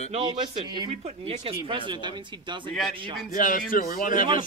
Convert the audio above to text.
No, listen. If we put Nick as president, that means he doesn't We got get shot. even Yeah, that's true. We want to have him.